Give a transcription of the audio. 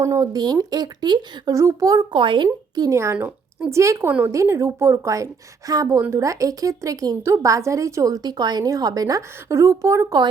কোনো দিন একটি রূপোর কয়েন কিনে আনো, যে কোনো দিন রূপোর কয়েন। হ্যাঁ বন্ধুরা, এক্ষেত্রে কিন্তু বাজারে চলতি কয়েনে হবে না, রূপোর কয়েন।